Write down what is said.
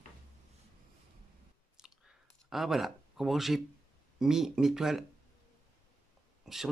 Ah voilà comment j'ai mis mes toiles sur